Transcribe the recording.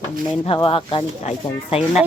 May hawakan. Ay, sa'yo na.